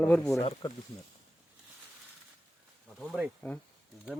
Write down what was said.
भरपूर आहे. सारखं दिसणार. ठोंबरे. हा?